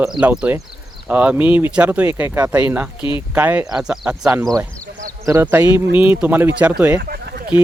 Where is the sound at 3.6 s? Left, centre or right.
Centre.